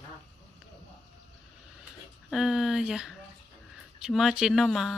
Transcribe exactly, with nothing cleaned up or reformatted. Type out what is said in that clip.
Ờ dạ chúng mà chỉ nó mà.